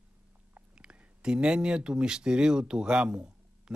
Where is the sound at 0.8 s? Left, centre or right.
Centre.